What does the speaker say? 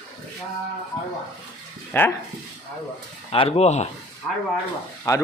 হ্যাঁ, আরগোহা।